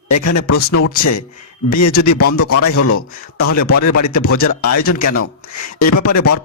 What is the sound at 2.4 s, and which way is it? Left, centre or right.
Speech, left.